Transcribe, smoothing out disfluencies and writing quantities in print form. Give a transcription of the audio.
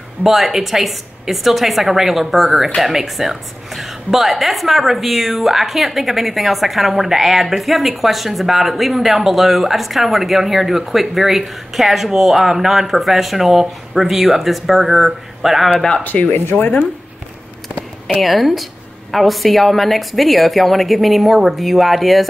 But it still tastes like a regular burger, if that makes sense. But that's my review. I can't think of anything else I kind of wanted to add, but if you have any questions about it, leave them down below. I just kind of want to get on here and do a quick, very casual, non-professional review of this burger, but I'm about to enjoy them. And I will see y'all in my next video. If y'all want to give me any more review ideas.